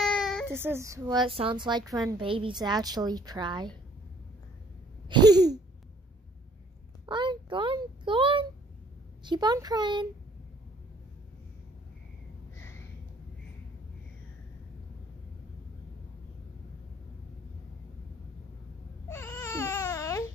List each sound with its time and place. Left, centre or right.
0.0 s baby cry: centre
0.5 s a woman's voice: centre
5.1 s a woman's voice: centre
7.1 s a sound: centre
9.2 s a woman's voice: centre
12.5 s a sound: centre
19.0 s baby cry: centre